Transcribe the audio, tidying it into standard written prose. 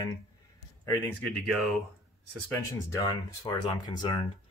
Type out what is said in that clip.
Everything's good to go. Suspension's done as far as I'm concerned.